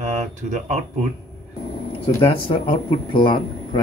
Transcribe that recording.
To the output. So that's the output plug.